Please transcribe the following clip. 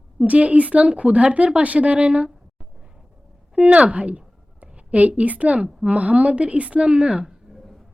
যে ইসলাম ক্ষুধার্তের পাশে দাঁড়ায় না। না ভাই, এই ইসলাম মুহাম্মদের ইসলাম না।